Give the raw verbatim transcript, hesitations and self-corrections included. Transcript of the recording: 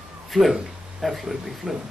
Fluent, absolutely fluent.